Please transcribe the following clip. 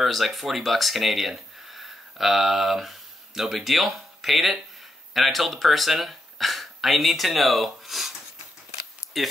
It was like 40 bucks Canadian. No big deal, paid it. And I told the person, I need to know if